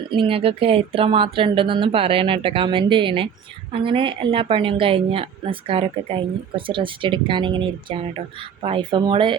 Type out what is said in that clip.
നിങ്ങൾക്കൊക്കെ എത്ര മാത്രം ഉണ്ടെന്നൊന്നും പറയണം കേട്ടോ, കമൻറ്റ് ചെയ്യണേ. അങ്ങനെ എല്ലാ പണിയും കഴിഞ്ഞ് നിസ്കാരമൊക്കെ കഴിഞ്ഞ് കുറച്ച് റെസ്റ്റ് എടുക്കാനിങ്ങനെ ഇരിക്കുകയാണ് കേട്ടോ. അപ്പോൾ ഐഫ മോള്.